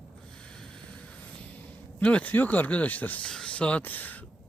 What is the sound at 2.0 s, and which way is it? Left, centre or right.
Speech, centre.